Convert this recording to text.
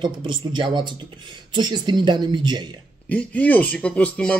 To po prostu działa, co się z tymi danymi dzieje. I już, i po prostu mam.